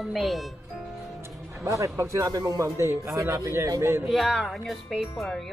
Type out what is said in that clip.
Mail. Bakit? Pag sinabi mong Monday, hahanapin niya yung mail. Yeah, newspaper.